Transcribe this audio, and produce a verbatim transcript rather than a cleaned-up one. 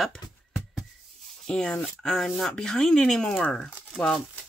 Up, and I'm not behind anymore. Well,